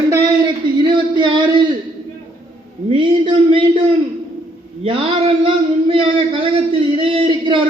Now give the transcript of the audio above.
2026இல் மீண்டும் மீண்டும் யாரெல்லாம் உண்மையாக கழகத்தில் இணைய இருக்கிறார்கள்.